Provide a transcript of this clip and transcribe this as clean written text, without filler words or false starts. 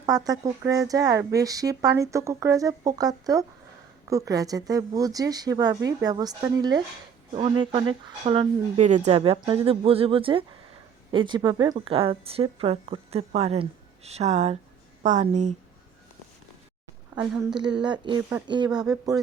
পাতা কুকড়ে যায়, আর বেশি পানিতেও কুকড়ে যায়, পোকাতেও কুকড়ে যায়। তাই বুঝে সেভাবেই ব্যবস্থা নিলে অনেক অনেক ফলন বেড়ে যাবে। আপনারা যদি বুঝে বুঝে এই যেভাবে গাছে প্রয়োগ করতে পারেন সার পানি। আলহামদুলিল্লাহ, এবার এইভাবে।